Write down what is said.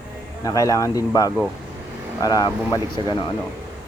Na kailangan din bago para bumalik sa gano'n ano.